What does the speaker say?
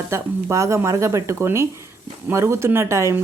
బాగా మరగబెట్టుకొని మరుగుతున్న టైం.